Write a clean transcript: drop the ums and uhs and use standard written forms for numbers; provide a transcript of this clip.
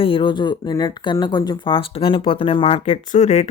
ఈరోజు నిన్నటికన్నా కొంచెం ఫాస్ట్గానే పోతున్నాయి మార్కెట్స్. రేటు.